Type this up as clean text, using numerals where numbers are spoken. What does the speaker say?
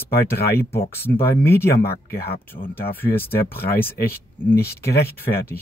Bei drei Boxen beim Mediamarkt gehabt und dafür ist der Preis echt nicht gerechtfertigt.